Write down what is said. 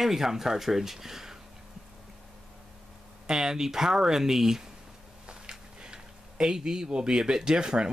Famicom cartridge. And the power in the AV will be a bit different.